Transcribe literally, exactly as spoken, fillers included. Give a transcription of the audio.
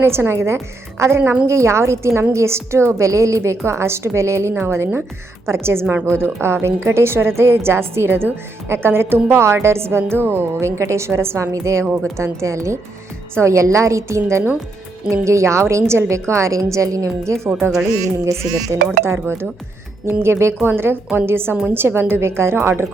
ಚೆನ್ನಾಗಿದೆ. ಆದರೆ ನಮಗೆ ಯಾವ ರೀತಿ, ನಮಗೆ ಎಷ್ಟು ಬೆಲೆಯಲ್ಲಿ ಬೇಕೋ ಅಷ್ಟು ಬೆಲೆಯಲ್ಲಿ ನಾವು ಅದನ್ನು ಪರ್ಚೇಸ್ ಮಾಡ್ಬೋದು. ವೆಂಕಟೇಶ್ವರದೇ ಜಾಸ್ತಿ ಇರೋದು, ಯಾಕಂದರೆ ತುಂಬ ಆರ್ಡರ್ಸ್ ಬಂದು ವೆಂಕಟೇಶ್ವರ ಸ್ವಾಮಿದೇ ಹೋಗುತ್ತಂತೆ ಅಲ್ಲಿ. ಸೊ ಎಲ್ಲ ರೀತಿಯಿಂದನೂ ನಿಮಗೆ ಯಾವ ರೇಂಜಲ್ಲಿ ಬೇಕೋ ಆ ರೇಂಜಲ್ಲಿ ನಿಮಗೆ ಫೋಟೋಗಳು ಇಲ್ಲಿ ನಿಮಗೆ ಸಿಗುತ್ತೆ. ನೋಡ್ತಾ ಇರ್ಬೋದು. ನಿಮಗೆ ಬೇಕು ಅಂದರೆ ಒಂದು ದಿವಸ ಮುಂಚೆ ಬಂದು ಬೇಕಾದರೆ ಆರ್ಡ್ರ್.